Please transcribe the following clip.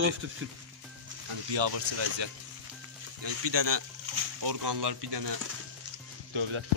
Yəni biabırçı vəziyyət. Yəni bir dənə orqanlar, bir dənə dövlət.